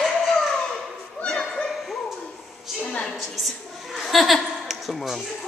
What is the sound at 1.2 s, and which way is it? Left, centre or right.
Bow-wow, left.